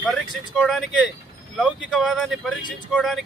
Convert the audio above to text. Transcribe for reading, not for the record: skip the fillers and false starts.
పరీక్షించుకోవడానికి, లౌకికవాదాన్ని పరీక్షించుకోవడానికి.